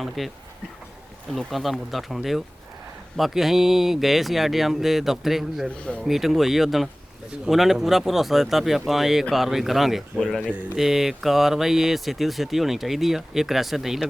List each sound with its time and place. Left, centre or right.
0.2 s speech: centre